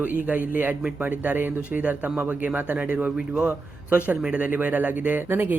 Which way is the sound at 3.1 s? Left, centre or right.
Centre.